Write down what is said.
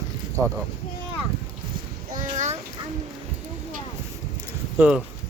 ถอดออก เออ